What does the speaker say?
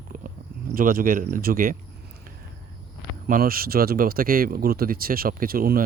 যোগাযোগের যুগে মানুষ যোগাযোগ ব্যবস্থাকে গুরুত্ব দিচ্ছে সব কিছুর উন্নয়ন।